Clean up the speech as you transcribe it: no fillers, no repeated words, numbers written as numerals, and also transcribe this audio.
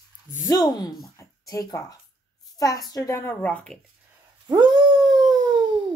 Zoom! I take off, faster than a rocket. Woo!